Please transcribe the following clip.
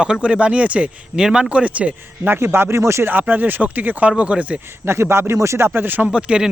দখল করে বানিয়েছে, নির্মাণ করেছে, নাকি বাবরি মসজিদ আপনাদের শক্তিকে খর্ব করেছে, নাকি বাবরি মসজিদ আপনাদের সম্পদ কেড়ে?